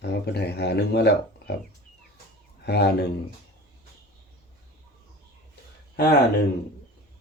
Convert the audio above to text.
เอาเพิ่นให้51มาแล้วครับ51 51